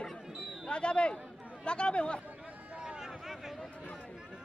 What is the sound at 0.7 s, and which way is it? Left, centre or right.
Speech, left.